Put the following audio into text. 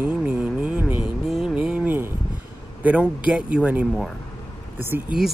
Me, me, me, me, me, me, me. They don't get you anymore. It's the easy.